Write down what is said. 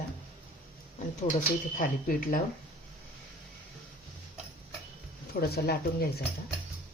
आणि थोडंसं इथे खाली पीठ लावून थोडंसं लाटून घ्यायचं आता.